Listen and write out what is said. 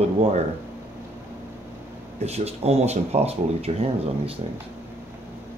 Wire. It's just almost impossible to get your hands on these things.